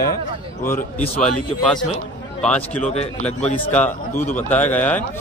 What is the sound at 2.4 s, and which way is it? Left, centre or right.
Speech, centre.